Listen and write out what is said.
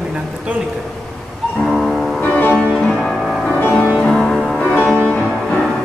Dominante tónica.